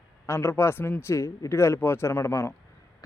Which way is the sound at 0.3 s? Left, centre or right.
Left.